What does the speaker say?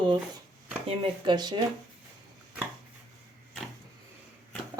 Tuz, yemek kaşığı.